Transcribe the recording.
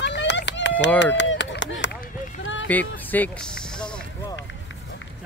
Fourth. Fifth, sixth.